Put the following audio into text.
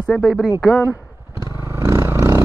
Sempre aí brincando.